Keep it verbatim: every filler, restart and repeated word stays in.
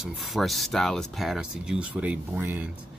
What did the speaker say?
Some fresh stylish patterns to use for their brands.